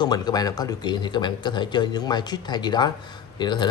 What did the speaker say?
Của mình, các bạn nào có điều kiện thì các bạn có thể chơi những Magic hay gì đó thì có thể.